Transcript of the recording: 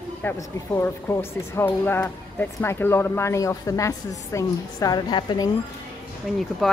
That was before, of course, this whole let's make a lot of money off the masses thing started happening, when you could buy